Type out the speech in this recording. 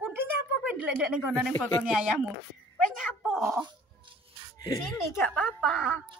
Kunti nyapa kowe ndelek ning kono ning bokonge ayahmu? Kowe nyapa? Sini gak apa-apa.